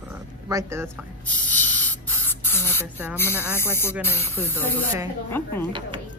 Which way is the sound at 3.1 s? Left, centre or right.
Centre.